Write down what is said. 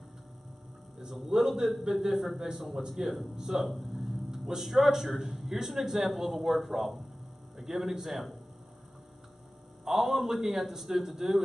is a little bit different based on what's given. So, with structured, here's an example of a word problem, a given example. All I'm looking at the student to do